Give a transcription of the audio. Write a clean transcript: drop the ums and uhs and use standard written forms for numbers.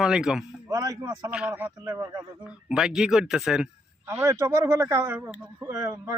আলাইকুম। ওয়ালাইকুম আসসালাম রহমতুল্লাহ বারাকাতুহু। ভাই, কি করতেছেন? আমরা এই টপার ফলে।